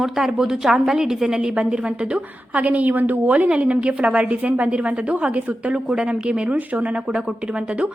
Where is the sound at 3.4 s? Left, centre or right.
Right.